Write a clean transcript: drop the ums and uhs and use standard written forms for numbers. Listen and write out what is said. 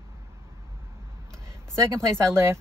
The second place I left